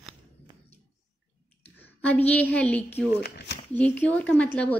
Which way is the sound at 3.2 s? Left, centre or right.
Left.